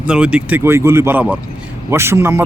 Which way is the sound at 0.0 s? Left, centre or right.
Centre.